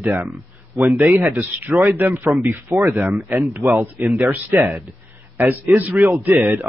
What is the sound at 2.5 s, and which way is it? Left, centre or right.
Speech, right.